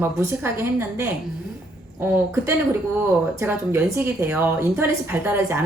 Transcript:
무식하게 했는데 그때는 그리고 제가 좀 연식이 돼요. 인터넷이 발달하지 않은.